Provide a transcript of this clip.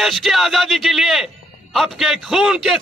देश की आजादी के लिए आपके खून के।